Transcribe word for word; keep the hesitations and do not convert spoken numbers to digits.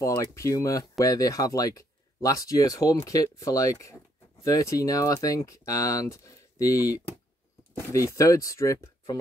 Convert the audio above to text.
Or like Puma, where they have like last year's home kit for like thirty now, I think, and the the third strip from